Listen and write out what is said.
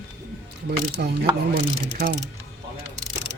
เบอร์12นะครับด้านบนเข้า